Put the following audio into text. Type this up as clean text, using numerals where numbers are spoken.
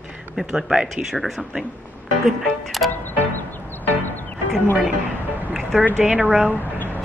We have to like buy a t-shirt or something. Good night. Good morning. My third day in a row.